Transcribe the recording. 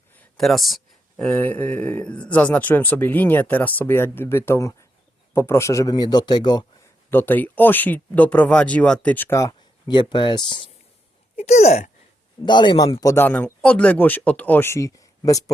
Teraz zaznaczyłem sobie linię, teraz sobie jak gdyby tą poproszę, żeby mnie do tej osi doprowadziła tyczka GPS. I tyle. Dalej mamy podaną odległość od osi.